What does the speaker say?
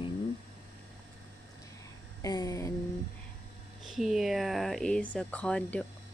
And here is a condo.